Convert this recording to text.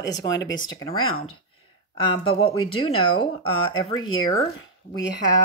Is going to be sticking around. But what we do know, every year we have